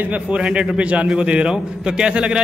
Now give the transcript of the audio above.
मैं 400 रुपीज़ जानवी को दे दे रहा हूँ। तो कैसे लग रहा है?